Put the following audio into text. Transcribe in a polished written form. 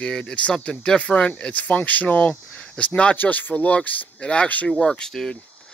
Dude. It's something different. It's functional. It's not just for looks. It actually works, dude.